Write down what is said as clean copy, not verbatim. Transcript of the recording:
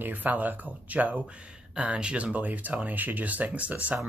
New fella called Joe, and she doesn't believe Tony. She just thinks that Sam